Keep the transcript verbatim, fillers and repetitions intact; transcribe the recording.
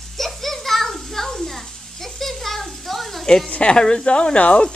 This is Arizona. This is Arizona. It's Arizona.